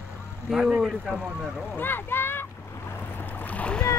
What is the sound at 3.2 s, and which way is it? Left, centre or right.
Boat, left.